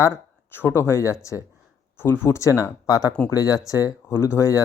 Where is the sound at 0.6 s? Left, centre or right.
Left.